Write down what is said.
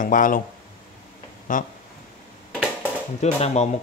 3 luôn. Đó. Hôm trước em đang một.